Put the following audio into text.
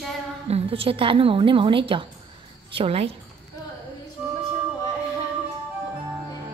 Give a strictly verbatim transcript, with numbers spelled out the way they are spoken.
Ừ, tôi chơi ta nó mà nếu mà hôm nay cho sổ lấy.